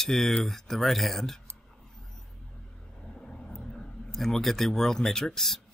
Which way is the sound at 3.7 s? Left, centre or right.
Centre.